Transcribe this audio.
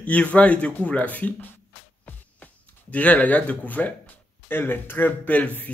Il va, il découvre la fille. Déjà, il a déjà découvert. Elle est très belle.